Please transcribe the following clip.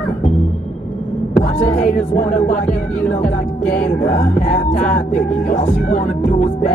Watch the haters wonder why Gambino got the game. Half time thinking all she wanna do is.